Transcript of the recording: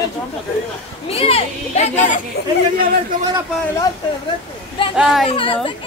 Mire, venga. Él quería ver cómo era para adelante, de frente. Ay, no.